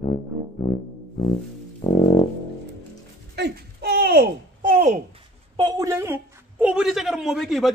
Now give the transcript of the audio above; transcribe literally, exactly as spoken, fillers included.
Ei, oh, oh, oh, o dieng mo? O boditse ka re mobe ke ba.